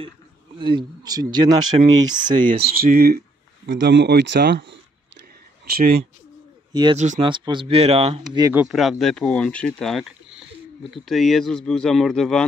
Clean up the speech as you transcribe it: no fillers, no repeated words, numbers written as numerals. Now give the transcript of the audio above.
Gdzie nasze miejsce jest? Czy w domu Ojca? Czy Jezus nas pozbiera, w Jego prawdę połączy, tak? Bo tutaj Jezus był zamordowany.